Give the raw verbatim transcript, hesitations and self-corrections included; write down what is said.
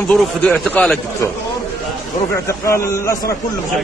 ظروف اعتقالك دكتور؟ ظروف اعتقال الأسرى كلهم.